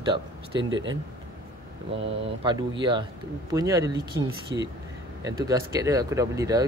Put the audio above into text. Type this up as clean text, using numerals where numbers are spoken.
Sedap, standard kan. Memang padu lagi lah. Rupanya ada leaking sikit. Yang tu gasket dia aku dah beli dah.